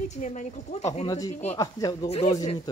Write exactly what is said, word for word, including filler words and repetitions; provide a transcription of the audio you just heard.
いちねんまえにここを建てるときに、あ、同じ、あ、じゃあ同時に。